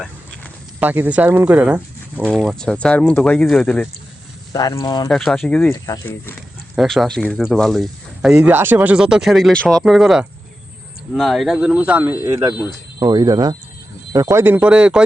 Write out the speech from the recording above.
পাখিতে 4 মন করে না? ও আচ্ছা, 4 মন তো কয় কেজি হয় তাহলে? 4 মন। 180 কেজি। 180 কেজি। 180 কেজি তো ভালোই। আর এই যে আশেপাশে যত খেয়ে দেখলে সব আপনার করা? না, এটা একজন বলছে, আমি এটা বলছি। ও এটা না? কয়দিন পরে কয়?